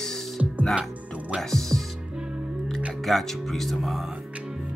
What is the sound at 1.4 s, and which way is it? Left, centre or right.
Speech, centre.